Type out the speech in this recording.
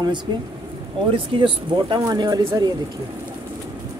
इस पर। और इसकी जो बॉटम आने वाली सर ये देखिए।